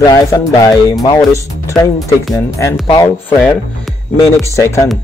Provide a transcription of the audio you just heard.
Driven by Maurice Trintignant and Paul Frere, managed second.